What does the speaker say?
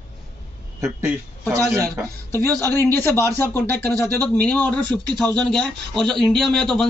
50,000 का। तो व्यूअर्स अगर इंडिया से बाहर से आप कांटेक्ट करना चाहते हो तो मिनिमम ऑर्डर 50,000 का है, और जो इंडिया में है तो 1।